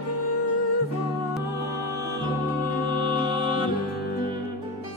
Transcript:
Über alles.